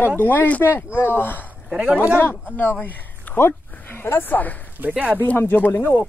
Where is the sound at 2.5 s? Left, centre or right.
Left.